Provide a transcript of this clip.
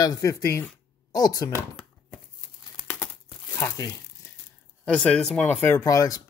2015 Ultimate Hockey. As I say, this is one of my favorite products.